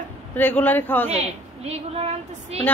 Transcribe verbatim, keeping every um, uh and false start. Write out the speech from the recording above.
রেগুলারই খাওয়া যাবে। রেগুলার আনতেছি। মানে।